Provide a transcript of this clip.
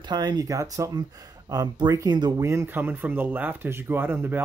Time you got something breaking the wind coming from the left as you go out on the